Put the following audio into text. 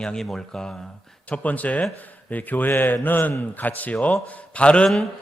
뭘까? 첫 번째, 교회는 같이요, 바른